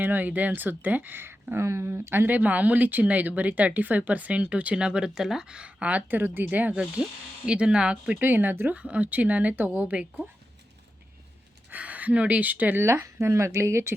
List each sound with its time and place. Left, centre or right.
0.0 s speech: right
6.1 s speech: right
6.7 s speech: centre
8.2 s speech: right
8.7 s speech: right
11.7 s speech: right
12.8 s speech: right